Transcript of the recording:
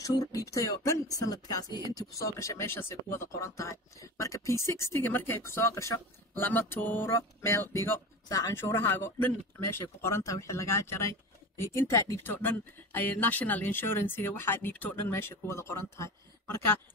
Canshuur dhiibtay oo dhan sanadkaas iyo intii kusoo gashay meeshaasay ku wada qoran tahay. Marka P60-ga markay kusoo gasho lama tuuro, meel dhigo. Saa canshuurahaaga oo dhan meeshay ku qoran tahay, wixii lagaa jaray, intaa dhiibtoo dhan, ay national insurancega waxaa dhiibtoo dhan meeshay ku wada qoran tahay. Marka.